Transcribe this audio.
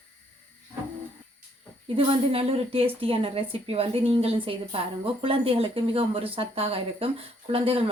இது வந்து நல்ல ஒரு டேஸ்டியான ரெசிபி வந்து நீங்களும் செய்து பாருங்க. குழந்தைகளுக்கு மிகவும் ஒரு சத்தாக இருக்கும். குழந்தைகள்.